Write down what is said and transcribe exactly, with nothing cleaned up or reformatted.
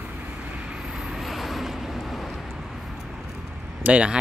Đây là hai.